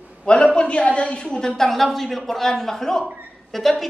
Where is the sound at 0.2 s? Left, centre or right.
Left.